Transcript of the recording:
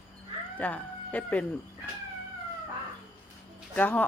จ้ะเฮ็ดเป็น กะเหาะ